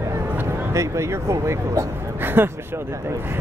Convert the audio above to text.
Hey, but you're cool, way cooler. For sure, dude. Thanks.